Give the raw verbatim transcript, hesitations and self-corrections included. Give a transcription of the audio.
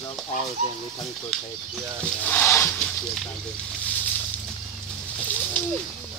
All of them, we coming protect here and here something.